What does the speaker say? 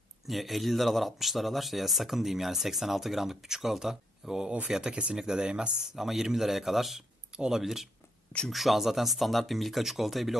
50 liralar, 60 liralar ya sakın diyeyim yani 86 gramlık bir çikolata o fiyata kesinlikle değmez. Ama 20 liraya kadar olabilir. Çünkü şu an zaten standart bir Milka çikolatayı bile